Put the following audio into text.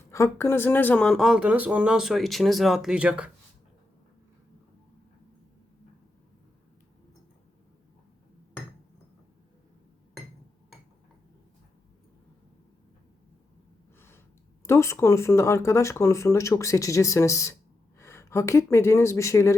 Hakkınızı ne zaman aldınız ondan sonra içiniz rahatlayacak. Dost konusunda, arkadaş konusunda çok seçicisiniz. Hak etmediğiniz bir şeyleri